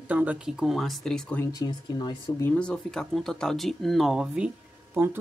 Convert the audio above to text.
Aqui com as 3 correntinhas que nós subimos, vou ficar com um total de 9 pontos.